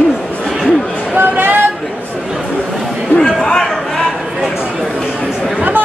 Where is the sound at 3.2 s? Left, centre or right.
Centre.